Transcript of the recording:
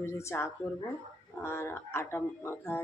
চা করব আর আটা মাখা।